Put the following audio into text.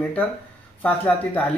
Metre. फासलाती तालीम।